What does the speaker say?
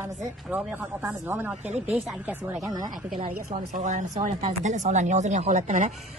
Robiyaxon opamiz nomini olib keldik. 5 ta akasi bor ekan. Mana aka ukalariga islomiy sovg'alarimiz chiroyli tarzda dil izhorlarini yozilgan holatda mana.